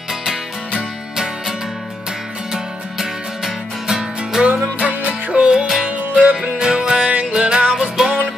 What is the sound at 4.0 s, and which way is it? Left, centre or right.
Music, right.